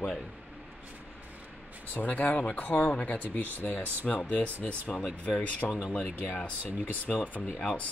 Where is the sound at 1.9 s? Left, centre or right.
Left.